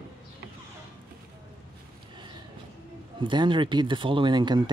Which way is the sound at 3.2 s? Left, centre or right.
Centre.